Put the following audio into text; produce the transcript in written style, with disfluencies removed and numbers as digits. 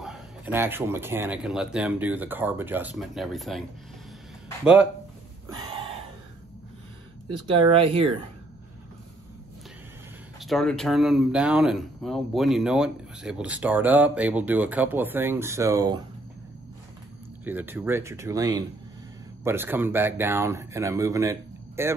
an actual mechanic and let them do the carb adjustment and everything. But this guy right here started turning them down, and well, when you know it, it was able to start up, able to do a couple of things. So it's either too rich or too lean, but it's coming back down, and I'm moving it.